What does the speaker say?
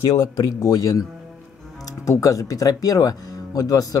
Телопригоден. По указу Петра I от 22